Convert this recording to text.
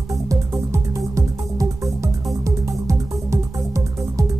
(no speech)